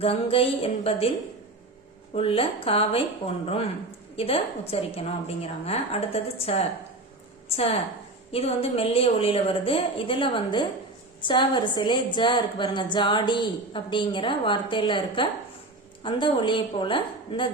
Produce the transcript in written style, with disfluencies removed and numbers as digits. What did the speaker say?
கங்கை என்பதில் உள்ள காவை போன்றும் இதை உச்சரிக்கணும் அப்படிங்கிறாங்க. அடுத்தது ச. ச இது வந்து மெல்லிய ஒலியில வருது. இதில் வந்து ச வரிசையிலே ஜ இருக்கு பாருங்க. ஜாடி அப்படிங்கிற வார்த்தையில இருக்க அந்த ஒலியை போல இந்த